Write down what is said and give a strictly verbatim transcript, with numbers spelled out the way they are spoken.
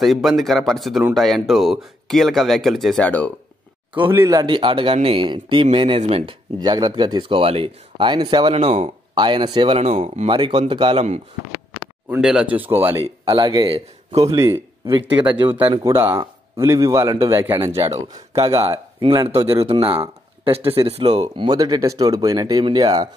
ఇబ్బందికర పరిస్థితులు ఉంటాయంటూ కీలక వ్యాఖ్యలు చేశాడు. కోహ్లీ లాంటి ఆటగాన్ని టీం మేనేజ్మెంట్ జాగ్రత్తగా తీసుకోవాలి. ఆయన సేవలను ఆయన సేవలను మరికొంతకాలం ఉండేలా చూసుకోవాలి. అలాగే కోహ్లీ వ్యక్తిగత జీవితాన్ని కూడా విలువివ్వాలంటూ వ్యాఖ్యానించాడు. కాగా ఇంగ్లాండ్తో జరుగుతున్న టెస్ట్ సిరీస్లో మొదటి టెస్ట్ ఓడిపోయిన టీమిండియా.